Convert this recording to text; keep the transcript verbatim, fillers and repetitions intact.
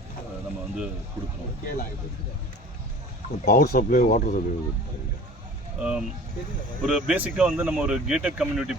நம்ம வந்து கொடுக்குறோம். Power supply, water supply. ஆம், ஒரு பேசிக்காக வந்து நம்ம ஒரு கேட்டட் கம்யூனிட்டி.